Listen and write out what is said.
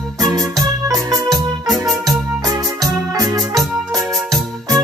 (no speech)